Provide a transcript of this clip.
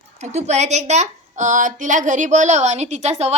तू परत एकदा तिला घरी बोलव आणि तिचा संवाद.